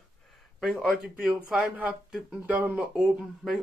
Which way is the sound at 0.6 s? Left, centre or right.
Centre.